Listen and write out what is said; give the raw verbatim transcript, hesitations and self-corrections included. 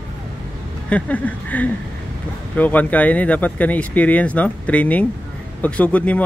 Pero kan kaya ni dapat kani experience, no? Training. Pagsugod nimo.